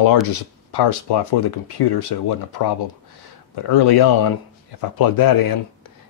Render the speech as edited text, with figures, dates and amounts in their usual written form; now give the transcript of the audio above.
Larger power supply for the computer, so it wasn't a problem. But early on, if I plugged that in,